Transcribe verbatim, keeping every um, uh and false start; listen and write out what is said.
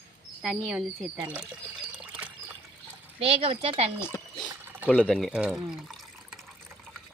தண்ணியை வந்து சேர்த்தரலாம். வேக வச்சா தண்ணி. கொள்ளு தண்ணி. ஆ. ம்.